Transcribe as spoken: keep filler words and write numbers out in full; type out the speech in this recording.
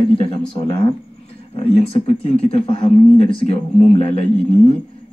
Di dalam solat, yang seperti yang kita fahami dari segi umum, lalai ini.